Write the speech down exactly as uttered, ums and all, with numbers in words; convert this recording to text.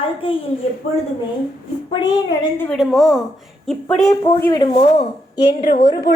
வாழ்க்கையில் எப்பொழுதுமே இப்படியே நடந்து விடுமோ, இப்படியே போகிவிடுமோ என்று ஒரு.